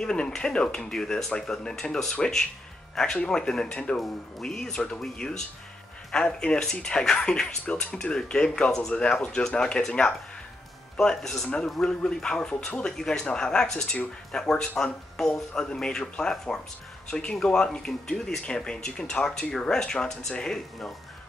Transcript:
Even Nintendo can do this, like the Nintendo Switch, actually even like the Nintendo Wii's or the Wii U's, have NFC tag readers built into their game consoles, and Apple's just now catching up. But this is another really, really powerful tool that you guys now have access to that works on both of the major platforms. So you can go out and you can do these campaigns. You can talk to your restaurants and say, hey, you know,